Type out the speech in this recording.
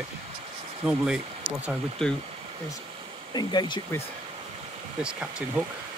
Normally what I would do is engage it with this captain hook.